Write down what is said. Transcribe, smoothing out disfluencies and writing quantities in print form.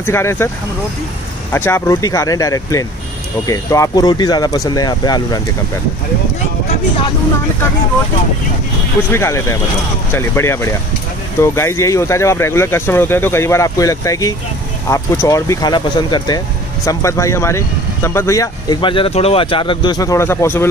सिखा रहे हैं सर? हम रोटी। अच्छा, आप रोटी खा रहे हैं direct plane. Okay, तो आपको रोटी ज़्यादा पसंद है यहाँ पे आलू नान के कंपेयर में? नहीं, कभी आलू नान कभी रोटी, कुछ भी खा लेते हैं मतलब। चलिए बढ़िया बढ़िया। तो गाइज यही होता है जब आप रेगुलर कस्टमर होते हैं तो कई बार आपको ये लगता है कि आप कुछ और भी खाना पसंद करते हैं। संपत भाई हमारे, संपत भैया एक बार ज़रा थोड़ा वो अचार रख दो इसमें, थोड़ा सा पॉसिबल।